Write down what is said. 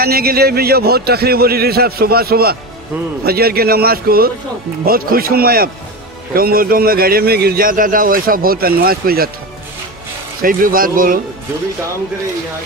आने के लिए भी जो बहुत तकलीफ हो रही थी सर, सुबह सुबह फजर की नमाज को बहुत खुश हूँ मैं अब। क्यों बोलता हूँ, मैं गड़े में गिर जाता था, वैसा बहुत नमाज में जाता। सही भी बात बोलो। जो भी काम करे यहाँ।